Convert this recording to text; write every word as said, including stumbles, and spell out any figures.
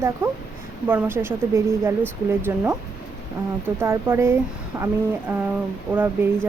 দেখো বরমশাইয়ের সাথে বেরিয়ে গেল স্কুলের জন্য। তো তারপরে আমি ওরা বেরিয়ে।